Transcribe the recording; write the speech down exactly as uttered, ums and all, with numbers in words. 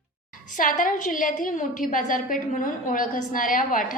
सातारा जिल्ह्यातील मोठी बाजारपेठ म्हणून ओळख असणाऱ्या वाठार.